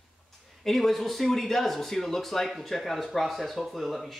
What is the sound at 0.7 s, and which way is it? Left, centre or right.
Speech, centre.